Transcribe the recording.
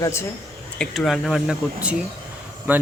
আছে, একটু রান্না বান্না করছি। মানে।